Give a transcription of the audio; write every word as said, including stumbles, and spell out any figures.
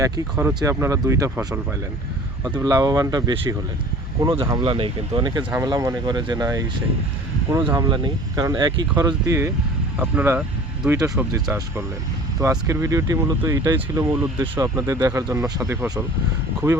একই খরচে আপনারা দুইটা ফসল পাইলেন, অতএব লাভবানটা বেশি হলেন। কোনো ঝামেলা নেই। কিন্তু অনেকে ঝামেলা মনে করে যে না এই সেই, কোনো ঝামেলা নেই, কারণ একই খরচ দিয়ে আপনারা দুইটা সবজি চাষ করলেন। তো আজকের ভিডিওটি মূলত এটাই ছিল মূল উদ্দেশ্য আপনাদের দেখার জন্য সাথী ফসল। খুবই।